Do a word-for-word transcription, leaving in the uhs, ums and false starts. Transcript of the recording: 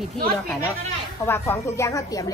พิธีเนาะค่ะเนาะเพราะว่าของทุกอย่างเขาเตรียม